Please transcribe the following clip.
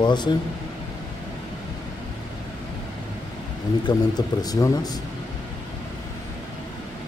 Hacen. Únicamente presionas.